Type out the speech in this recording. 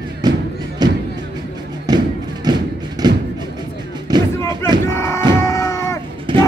Semua belakang.